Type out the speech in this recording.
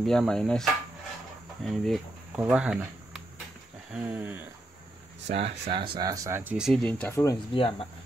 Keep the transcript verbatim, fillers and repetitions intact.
Bi ama yɛn na mede cover ha no. Saa saa saa saa, nti sɛ deɛ interference bi ama.